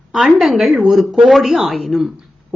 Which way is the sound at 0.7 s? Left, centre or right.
Centre.